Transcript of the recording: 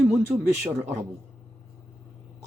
먼저 메시아를 알아보고.